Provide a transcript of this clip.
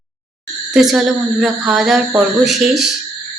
তো চলো বন্ধুরা, খাওয়া দাওয়ার পর্ব শেষ।